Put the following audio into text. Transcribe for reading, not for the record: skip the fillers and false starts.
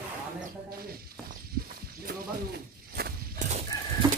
Ini baru.